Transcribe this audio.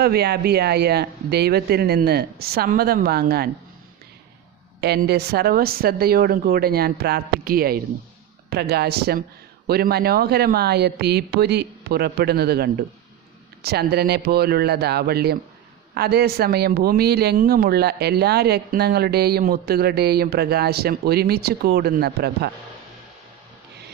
സർവവ്യാപിയായ ദൈവത്തിൽ നിന്ന് സമ്മതം വാങ്ങാൻ എന്റെ സർവശ്രദ്ധയോടും കൂടെ ഞാൻ പ്രാർത്ഥിക്കുകയായിരുന്നു. പ്രകാശം ഒരു മനോഹരമായ തീപ്പൊരി പുറപ്പെടുന്നത് കണ്ടു. ചന്ദ്രനെ പോലുള്ള ധാവള്യം, അതേസമയം ഭൂമിയിലെങ്ങുമുള്ള എല്ലാ രത്നങ്ങളുടെയും മുത്തുകളുടെയും പ്രകാശം ഒരുമിച്ച് കൂടുന്ന പ്രഭ.